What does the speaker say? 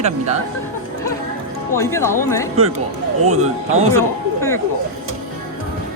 랍니다. 와, 이게 나오네. 그러니까. 오, 너 당황스러워. 그러니까.